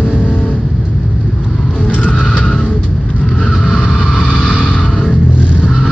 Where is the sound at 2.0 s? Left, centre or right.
Left.